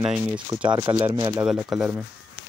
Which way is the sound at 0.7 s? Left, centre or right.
Right.